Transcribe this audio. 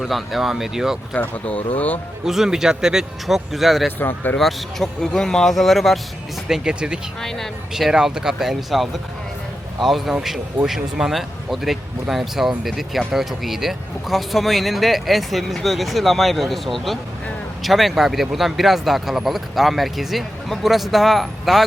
Buradan devam ediyor bu tarafa doğru. Uzun bir cadde ve çok güzel restoranları var. Çok uygun mağazaları var. Biz denk getirdik. Aynen. Bir şeyler aldık, hatta elbise aldık. Aynen. Ağzından o işin uzmanı. O direkt buradan elbise alalım dedi. Fiyatları da çok iyiydi. Bu Koh Samui'nin de en sevdiğimiz bölgesi Lamai bölgesi oldu. Evet. Chaweng var bir de buradan biraz daha kalabalık, daha merkezi. Ama burası daha daha